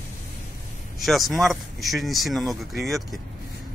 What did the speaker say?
Сейчас март, еще не сильно много креветки.